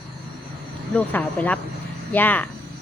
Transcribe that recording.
ลูกสาวไปรับย่า